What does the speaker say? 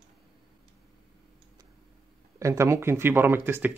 انت ممكن في برامج test.